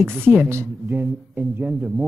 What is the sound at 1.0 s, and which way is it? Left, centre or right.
Speech, right.